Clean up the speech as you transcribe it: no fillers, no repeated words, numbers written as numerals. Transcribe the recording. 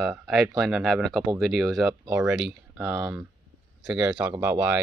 I had planned on having a couple videos up already. Figured I'd talk about why.